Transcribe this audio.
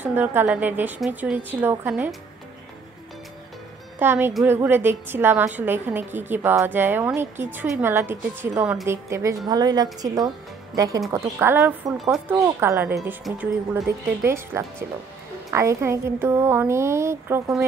সুন্দর কালারের রেশমি চুড়ি ছিল ওখানে। তা আমি ঘুরে ঘুরে দেখছিলাম আসলে এখানে কি কি পাওয়া যায়। অনেক কিছুই মেলাটিতে ছিল, আমার দেখতে বেশ ভালোই লাগছিল। দেখেন কত কালারফুল, কত কালারের রেশমি চুড়িগুলো দেখতে বেশ লাগছিল। আর এখানে কিন্তু অনেক রকমের।